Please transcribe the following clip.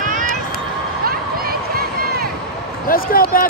Let's go back.